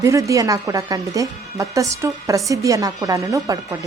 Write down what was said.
ಅಭಿವೃದ್ಧಿಯನ್ನು ಕೂಡ ಕಂಡಿದೆ, ಮತ್ತಷ್ಟು ಪ್ರಸಿದ್ಧಿಯನ್ನು ಕೂಡ ಪಡ್ಕೊಂಡಿದೆ.